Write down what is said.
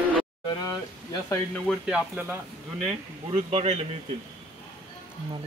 तर या साईडनं वरती आपल्याला जुने बुरुज बघायला मिळतील.